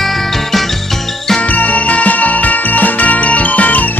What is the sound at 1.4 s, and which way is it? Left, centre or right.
Music, left.